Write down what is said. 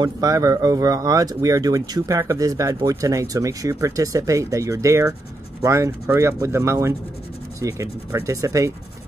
5 are overall odds. We are doing 2-pack of this bad boy tonight, so make sure you participate, that you're there. Ryan, hurry up with the mowing so you can participate.